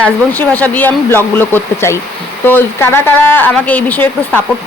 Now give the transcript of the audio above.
রাজবংশী ভাষা দিয়ে আমি ব্লগগুলো করতে চাই। তো কারা কারা আমাকে এই বিষয়ে একটু সাপোর্ট।